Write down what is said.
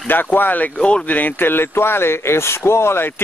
Da quale ordine intellettuale e scuola e